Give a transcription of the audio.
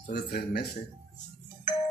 Solo 3 meses.